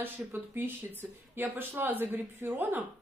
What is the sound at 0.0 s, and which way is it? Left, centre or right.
Speech, right.